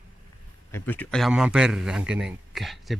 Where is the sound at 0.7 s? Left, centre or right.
Centre.